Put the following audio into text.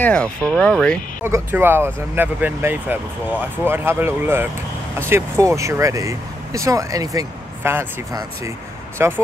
Yeah, Ferrari. I've got 2 hours. I've never been Mayfair before. I thought I'd have a little look. I see a Porsche already. It's not anything fancy, fancy. So I thought